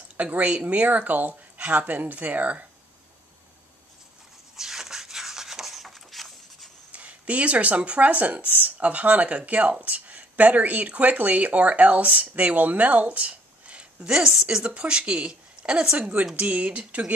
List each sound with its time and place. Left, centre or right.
0.2 s speech: right
4.6 s a sound: centre
6.9 s speech: right
14.2 s a woman's voice: centre
14.6 s a woman's voice: right